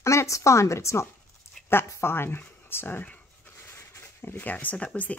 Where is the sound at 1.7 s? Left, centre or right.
Left.